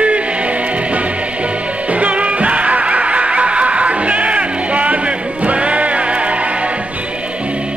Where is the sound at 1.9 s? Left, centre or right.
Right.